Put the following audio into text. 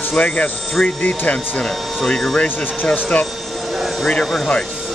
This leg has 3 detents in it, so you can raise this chest up 3 different heights.